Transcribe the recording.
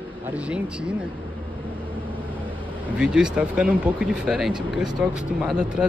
Argentina. O vídeo está ficando um pouco diferente do que eu estou acostumado a trazer.